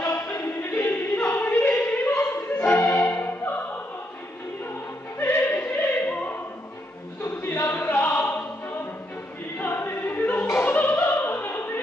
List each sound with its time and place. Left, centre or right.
0.0 s choir: left
5.2 s opera: left
7.2 s choir: left
10.6 s opera: left